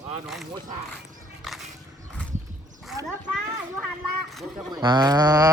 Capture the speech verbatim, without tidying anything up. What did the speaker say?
เดี๋ยวนะป้าอยู่หันละ อ่า